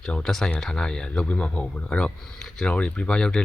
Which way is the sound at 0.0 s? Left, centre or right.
Centre.